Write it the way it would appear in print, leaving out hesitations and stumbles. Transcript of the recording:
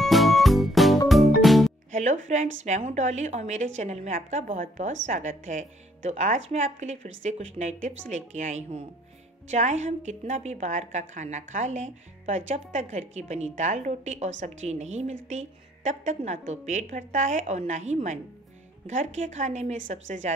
Hello friends, मैं हूं डॉली और मेरे चैनल में आपका बहुत बहुत स्वागत है। तो आज मैं आपके लिए फिर से कुछ नए टिप्स लेके आई हूं। चाहे हम कितना भी बाहर का खाना खा लें, पर जब तक घर की बनी दाल रोटी और सब्जी नहीं मिलती तब तक ना तो पेट भरता है और ना ही मन। घर के खाने में सबसे ज़्यादा।